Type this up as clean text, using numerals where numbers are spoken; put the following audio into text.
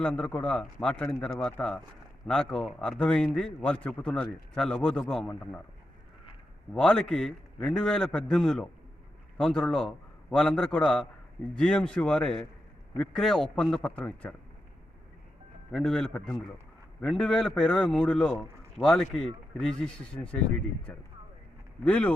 అందరూ కూడా మాట్లాడిన తర్వాత నాకు అర్థమైంది, వాళ్ళు చెబుతున్నది చాలా లబోదబో అంటున్నారు. వాళ్ళకి 2018లో సంవత్సరంలో వాళ్ళందరూ కూడా జిఎంసి వారే విక్రయ ఒప్పంద పత్రం ఇచ్చారు 2018లో. 2023లో వాళ్ళకి registration sale DD ఇచ్చారు. వీళ్ళు.